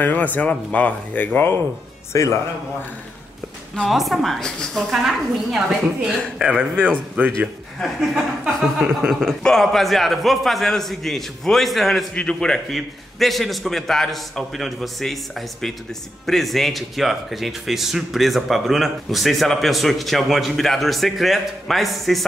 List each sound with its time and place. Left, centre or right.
0.0 s speech: left
2.1 s a man's voice: left
3.9 s a man's voice: centre
4.9 s a woman's voice: centre; by 7.3 s right
7.8 s a man's voice: centre
8.7 s a woman's voice: centre
9.1 s a man's voice: centre
12.1 s a man's voice: centre
12.7 s a man's voice: centre